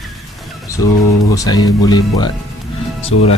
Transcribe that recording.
So saya boleh buat. So.